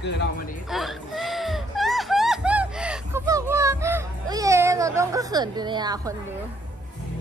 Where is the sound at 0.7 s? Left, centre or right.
Centre.